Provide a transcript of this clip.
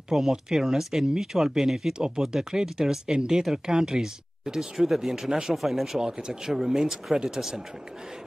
Promote fairness and mutual benefit of both the creditors and debtor countries. It is true that the international financial architecture remains creditor-centric.